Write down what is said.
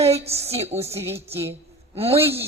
Знають всі у світі. Ми.